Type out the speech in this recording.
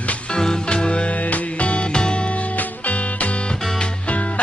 Different ways.